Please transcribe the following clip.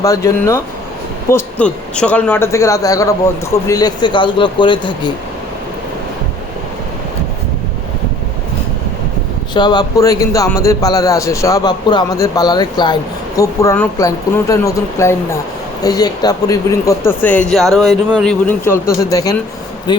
জন্য প্রস্তুত। সকাল 9টা থেকে রাত 11টা পর্যন্ত খুব রিল্যাক্সে কাজগুলো করে থাকি। সব আপুরাই কিন্তু আমাদের পার্লারে আসে, সব আপুরা আমাদের পার্লারের ক্লায়েন্ট, খুব পুরানো ক্লায়েন্ট, কোনোটাই নতুন ক্লায়েন্ট না। এই যে একটা আপু রিবুটিং করতেছে, এই যে আরও এই রুমে রিবুটিং চলতেছে, দেখেন।